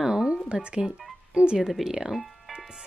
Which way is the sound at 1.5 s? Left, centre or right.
Centre.